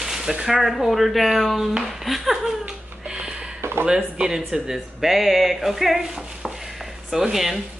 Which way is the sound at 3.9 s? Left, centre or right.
Centre.